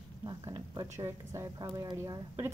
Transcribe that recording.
I'm not going to butcher it because I probably already are. But it's